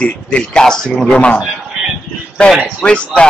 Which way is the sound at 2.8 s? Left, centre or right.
Centre.